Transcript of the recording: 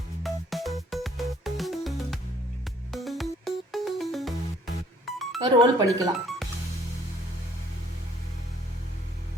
இப்போ ரோல் பண்ணிக்கலாம்.